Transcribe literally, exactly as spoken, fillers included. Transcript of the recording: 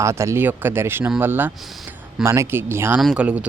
ఆ తల్లి యొక్క దర్శనం వల్ల మనకి జ్ఞానం కలుగుతుంది.